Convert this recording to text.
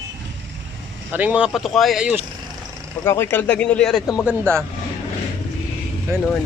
Aring mga patukay, ayos. Pag ako'y kaldagin uli arit na maganda. Ayun oh.